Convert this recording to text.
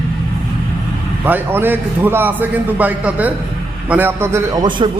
ভাই অনেক ধুলা আছে কিন্তু বাইকটাতে, মানে আপনাদের অবশ্যই।